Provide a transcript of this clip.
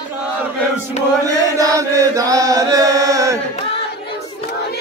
ربي وشمولي نعمد عليك.